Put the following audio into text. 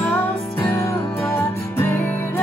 Lost you, I made.